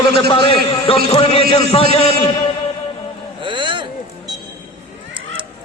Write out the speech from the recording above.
হতে পারে, ডট করে নিয়েছেন সাজান।